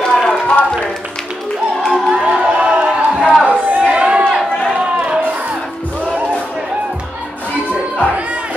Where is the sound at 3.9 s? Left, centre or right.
Right.